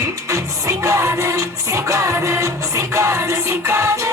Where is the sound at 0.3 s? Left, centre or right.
Right.